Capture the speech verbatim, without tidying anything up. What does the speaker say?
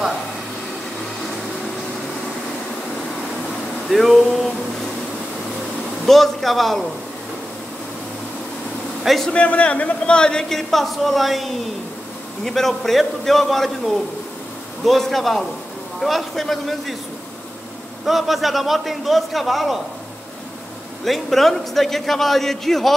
Deu doze cavalos. É isso mesmo, né? A mesma cavalaria que ele passou lá em, em Ribeirão Preto, deu agora de novo. doze cavalos. Eu acho que foi mais ou menos isso. Então, rapaziada, a moto tem doze cavalos, ó. Lembrando que isso daqui é cavalaria de roda.